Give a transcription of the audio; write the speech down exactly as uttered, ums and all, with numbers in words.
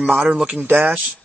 Modern looking dash.